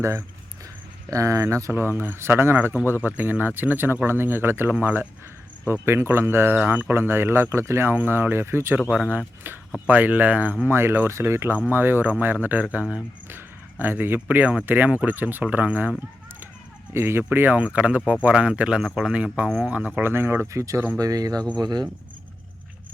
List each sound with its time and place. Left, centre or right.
1.1 s speech: right
1.7 s speech: right
6.6 s speech: right
6.9 s speech: right
9.0 s speech: right
10.7 s speech: right
16.9 s speech: right
20.0 s speech: right
20.5 s speech: right
21.0 s speech: right